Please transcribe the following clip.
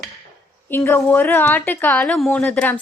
இங்கே ஒரு ஆட்டுக்கால் 3 கிராம்ஸ்.